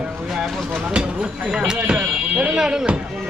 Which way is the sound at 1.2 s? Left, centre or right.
Centre.